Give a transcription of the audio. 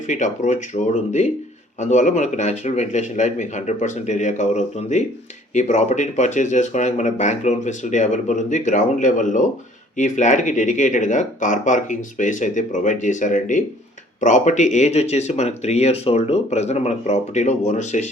Feet approach road ఉంది. అందువల్ల మనకు natural ventilation light మీకు 100% ఏరియా కవర్ అవుతుంది. ఈ ప్రాపర్టీని పర్చేస్ చేసుకోవడానికి మన bank loan facility available ఉంది. గ్రౌండ్ లెవెల్లో ఈ ఫ్లాట్కి డెడికేటెడ్గా car parking space అయితే ప్రొవైడ్ చేశారండి. ప్రాపర్టీ ఏజ్ వచ్చేసి మనకు 3 years old. Present మనకు ప్రాపర్టీలో ఓనర్.